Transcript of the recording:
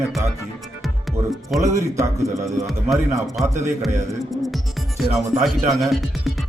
தாக்கி ஒரு கொலவெறி தாக்குதல். அது அந்த மாதிரி நான் பார்த்ததே கிடையாது. சரி, அவங்க தாக்கிட்டாங்க.